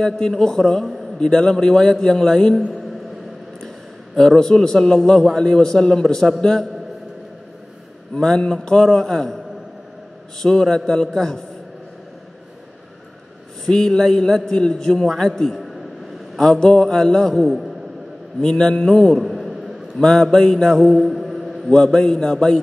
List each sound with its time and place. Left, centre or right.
0.0 s a man's voice: centre
3.6 s a man's voice: centre
8.2 s a man's voice: centre
10.4 s a man's voice: centre
13.7 s a man's voice: centre
20.0 s a man's voice: centre
20.8 s mantra: centre
21.7 s a man's voice: centre